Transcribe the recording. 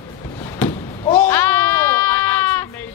Oh!